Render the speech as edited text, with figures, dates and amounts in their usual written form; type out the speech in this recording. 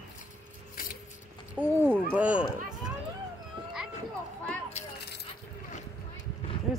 Ooh, bugs. I can do a front wheel. There's